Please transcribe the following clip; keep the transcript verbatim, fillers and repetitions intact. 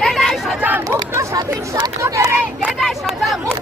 কে দেয় সাজা মুক্ত স্বাধীন সত্য কেড়ে? কে দেয় সাজা?